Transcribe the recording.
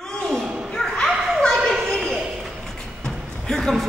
You're acting like an idiot. Here comes.